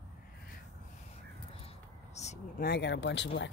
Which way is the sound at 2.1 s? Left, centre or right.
Left.